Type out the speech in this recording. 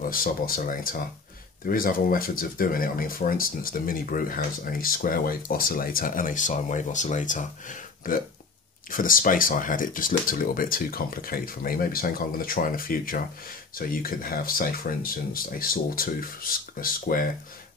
A sub-oscillator. There is other methods of doing it. I mean, for instance, the MiniBrute has a square wave oscillator and a sine wave oscillator, but for the space I had, it just looked a little bit too complicated for me. Maybe something I'm going to try in the future. So you could have, say, for instance, a sawtooth, a square,